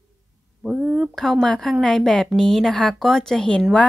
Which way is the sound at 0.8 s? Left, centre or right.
Centre.